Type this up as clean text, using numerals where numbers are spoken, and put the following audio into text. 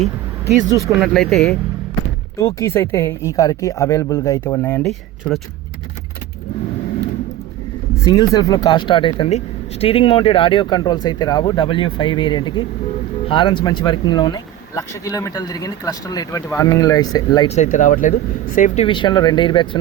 Keys చూసుకున్నట్లయితే two keys అయితే ఈ కారుకి అవైలబుల్గా అయితే ఉన్నాయండి. చూడొచ్చు, సింగిల్ సెల్ఫ్లో కార్ స్టార్ట్ అవుతుంది. Steering mounted audio controls అయితే రావు W5 వేరియంట్కి. హారన్స్ మంచి వర్కింగ్లో ఉన్నాయి. 1,00,000 కిలోమీటర్లు తిరిగింది. క్లస్టర్లో ఎటువంటి వార్నింగ్ లైట్స్ అయితే రావట్లేదు. సేఫ్టీ విషయంలో రెండు ఎయిర్ బ్యాగ్స్.